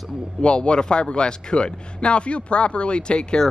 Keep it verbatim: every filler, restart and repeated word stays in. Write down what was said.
Well, what a fiberglass could. Now, if you properly take care of